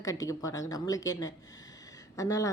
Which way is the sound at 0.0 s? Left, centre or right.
Centre.